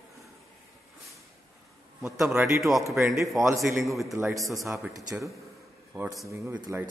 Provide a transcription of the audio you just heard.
మొత్తం ready to occupy అండి. Fall ceiling with lights సహా పెట్టించారు. Fall ceiling with lights.